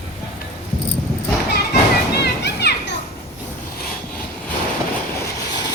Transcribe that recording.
పెడదామంటే పెడతావు.